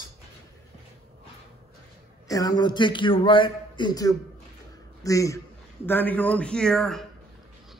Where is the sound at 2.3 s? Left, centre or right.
Centre.